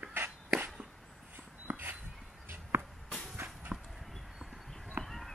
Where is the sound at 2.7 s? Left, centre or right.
Right.